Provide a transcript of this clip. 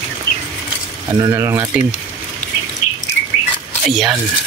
Ano na lang natin. Ayan.